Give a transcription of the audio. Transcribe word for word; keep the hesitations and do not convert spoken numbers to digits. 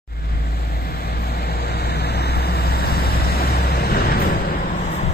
(no speech)